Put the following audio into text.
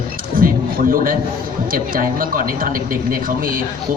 แม่คนลุกนะเจ็บใจเมื่อก่อนนี้ตอนเด็ก ๆ เนี่ยเขามี